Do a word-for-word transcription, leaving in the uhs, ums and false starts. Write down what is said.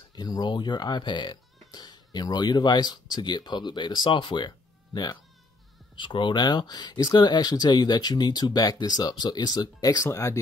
Enroll your iPad. Enroll your device to get public beta software. Now, scroll down. It's gonna actually tell you that you need to back this up. So it's an excellent idea.